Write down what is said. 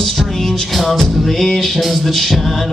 Strange constellations that shine.